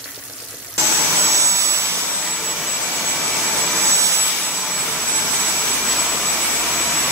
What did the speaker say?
(no speech)